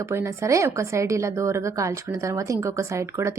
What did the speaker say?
పోయినా సరే ఒక సైడ్ ఇలా దోరగా కాల్చుకున్న తర్వాత ఇంకొక సైడ్ కూడా.